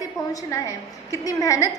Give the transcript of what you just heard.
पहुंचना है, कितनी मेहनत।